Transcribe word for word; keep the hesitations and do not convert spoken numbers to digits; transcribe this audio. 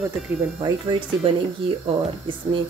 वो तकरीबन white white सी बनेगी और इसमें।